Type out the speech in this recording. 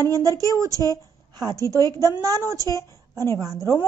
અંદર કેવું છે? હાથી તો એકદમ નાનો છે અને વાંદરો.